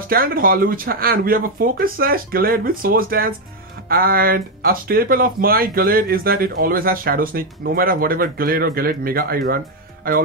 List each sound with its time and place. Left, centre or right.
0.1 s speech: right